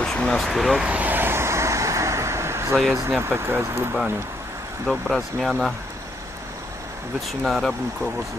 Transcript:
2018 rok. Zajezdnia PKS w Lubaniu. Dobra zmiana. Wycina rabunkowo z